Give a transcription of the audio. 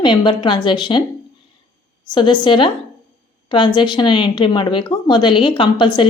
Member transaction, ಸದಸ್ಯರ transaction entry ಮಾಡಬೇಕು. ಮೊದಲಿಗೆ ಕಂಪಲ್ಸರಿ.